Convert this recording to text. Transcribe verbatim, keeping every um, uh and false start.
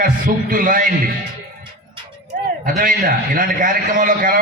సూక్తులు రాయండి. అర్థమైందా? ఇలాంటి కార్యక్రమంలో కలవ.